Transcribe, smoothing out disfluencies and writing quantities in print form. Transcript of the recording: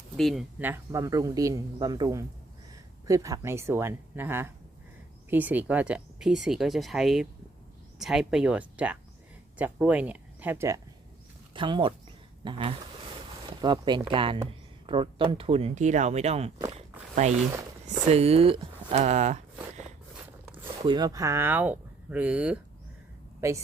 ดินนะบำรุงดินบำรุง พืชผักในสวนนะคะ พี่สิริก็จะใช้ประโยชน์จากกล้วยเนี่ยแทบจะ ทั้งหมดนะคะ แล้วก็เป็นการลดต้นทุนที่เราไม่ต้อง ไปซื้อ ขุยมะพร้าวหรือ ไป